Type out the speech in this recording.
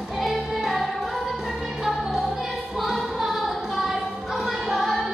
If there ever was a perfect couple, this one qualifies. Oh my God.